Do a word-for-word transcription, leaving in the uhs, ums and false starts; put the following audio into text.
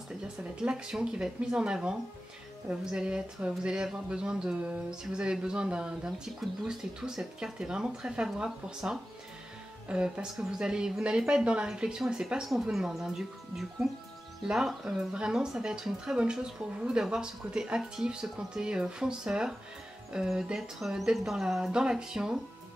C'est-à-dire ça va être l'action qui va être mise en avant. Euh, vous allez être, vous allez avoir besoin de, si vous avez besoin d'un, d'un petit coup de boost et tout, cette carte est vraiment très favorable pour ça. Euh, parce que vous allez, vous n'allez pas être dans la réflexion et c'est pas ce qu'on vous demande, hein, du, du coup. Là, euh, vraiment, ça va être une très bonne chose pour vous d'avoir ce côté actif, ce côté, euh, fonceur, euh, d'être, d'être dans la, dans l'action.